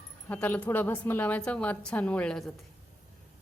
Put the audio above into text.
हाताला थोडा भस्म लावायचा, वात छान वळल्या जाते.